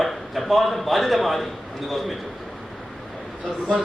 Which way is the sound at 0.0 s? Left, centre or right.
Centre.